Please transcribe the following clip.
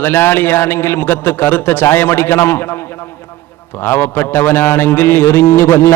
മുതലാളിയാണെങ്കിൽ മുഖത്ത് കറുത്ത ചായമടിക്കണം, പാവപ്പെട്ടവനാണെങ്കിൽ എറിഞ്ഞു കൊല്ലണം.